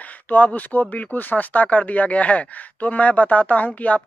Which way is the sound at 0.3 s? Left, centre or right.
Left.